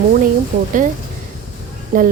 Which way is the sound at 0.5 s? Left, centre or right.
Right.